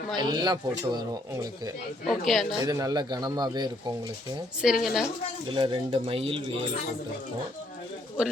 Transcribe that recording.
எல்லாம் போட்டு வரும் உங்களுக்கு. ஓகே அண்ணா. இது நல்ல கனமாகவே இருக்கும் உங்களுக்கு. சரிங்கண்ணா. இதில் ரெண்டு மயில் வேல் போட்டு இருக்கும். ஒரு.